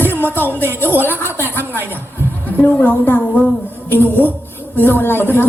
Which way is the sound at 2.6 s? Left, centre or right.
Left.